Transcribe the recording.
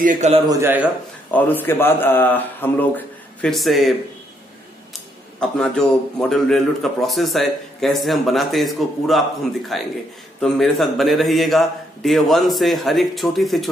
ये कलर हो जाएगा और उसके बाद हम लोग फिर से अपना जो मॉडल रेलरोड का प्रोसेस है, कैसे हम बनाते हैं, इसको पूरा आपको हम दिखाएंगे। तो मेरे साथ बने रहिएगा। डे 1 से हर एक छोटी से।